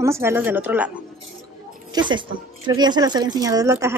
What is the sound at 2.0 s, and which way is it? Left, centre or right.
A woman's voice, centre.